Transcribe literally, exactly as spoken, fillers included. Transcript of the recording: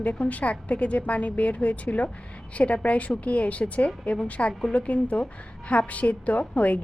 দেখুন, শাক থেকে যে পানি বের হয়েছিল সেটা প্রায় শুকিয়ে এসেছে এবং শাকগুলো কিন্তু হাফ সিদ্ধ হয়ে।